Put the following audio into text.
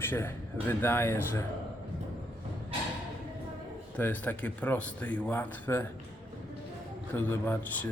Się wydaje, że to jest takie proste i łatwe, to zobaczcie.